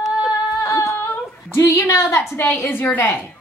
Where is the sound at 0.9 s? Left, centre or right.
Left.